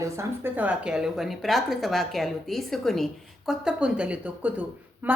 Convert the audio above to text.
సంస్కృత వాక్యాలు, కొన్ని ప్రాకృత వాక్యాలు తీసుకుని కొత్త పుంతలు తొక్కుతూ.